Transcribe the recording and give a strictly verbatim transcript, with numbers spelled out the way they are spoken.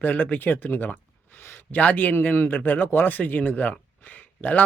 பேரில் பிச்சை எடுத்துன்னுக்கிறான். ஜாதி என்கின்ற பேரில் கொலை செஞ்சுன்னுக்கிறான். இதெல்லாம்.